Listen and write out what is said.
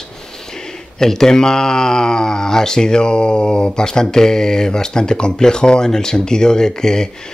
El tema ha sido bastante, bastante complejo en el sentido de que